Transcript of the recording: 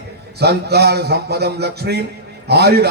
సంతాన సంపదం లక్ష్మీం. ఆయుర.